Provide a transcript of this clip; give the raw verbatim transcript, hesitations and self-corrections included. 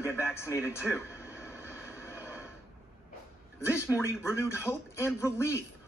Get vaccinated too. This morning, renewed hope and relief.